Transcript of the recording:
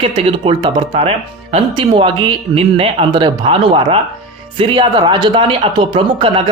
ತೆಗೆದುಕೊಳ್ತಾ ಬರ್ತಾರೆ. ಅಂತಿಮವಾಗಿ ನಿನ್ನೆ ಅಂದರೆ ಭಾನುವಾರ ಸಿರಿಯಾದ ರಾಜಧಾನಿ ಅಥವಾ ಪ್ರಮುಖ ನಗರ.